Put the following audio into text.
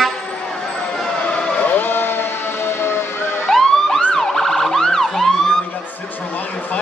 Next up, making their way right in front of you here, we got Central Lyon.